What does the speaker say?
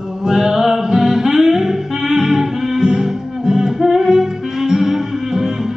Well.